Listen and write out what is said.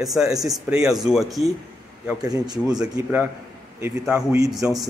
Esse spray azul aqui é o que a gente usa aqui para evitar ruídos, é um